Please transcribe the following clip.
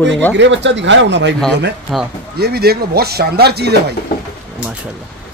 Grey बच्चा दिखाया हूं ना भाई वीडियो में। हाँ। ये भी देख लो, बहुत शानदार चीज है भाई माशाल्लाह।